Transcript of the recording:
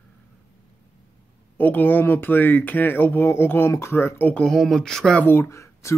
Oklahoma played Oklahoma traveled to